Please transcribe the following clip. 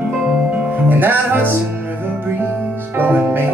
And that Hudson River breeze blowing.